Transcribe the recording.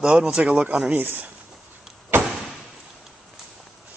The hood, we'll take a look underneath.